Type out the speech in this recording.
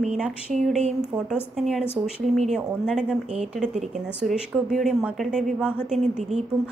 മീനാക്ഷിയുടെയും photos തന്നെയാണ് social media ഒന്നടങ്കം ഏറ്റെടുത്തിരിക്കുന്നത്. സുരേഷ് ഗോപിയുടെ മകളുടെ വിവാഹത്തിന് ദിലീപും